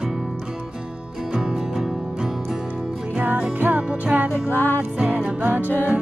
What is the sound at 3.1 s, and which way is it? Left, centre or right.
Music, right.